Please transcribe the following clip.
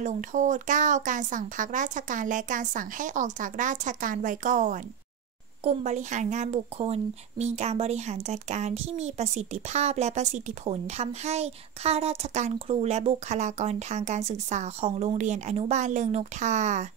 ลงโทษ 9 การสั่งพักราชการและการสั่งให้ออกจากราชการไว้ก่อน กลุ่มบริหารงานบุคคล มีการบริหารจัดการที่มีประสิทธิภาพและประสิทธิผล ทำให้ข้าราชการครูและบุคลากรทางการศึกษาของโรงเรียนอนุบาลเลิงนกทา